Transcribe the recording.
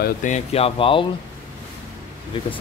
Eu tenho aqui a válvula. Você vê que essa